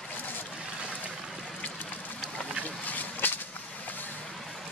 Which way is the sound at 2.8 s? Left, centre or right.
Left.